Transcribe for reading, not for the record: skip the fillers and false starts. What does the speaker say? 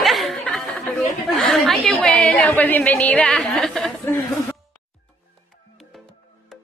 Ay, qué bueno, pues bienvenida.